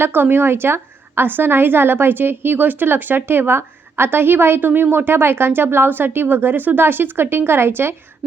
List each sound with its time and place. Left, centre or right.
0.0 s a woman's voice: right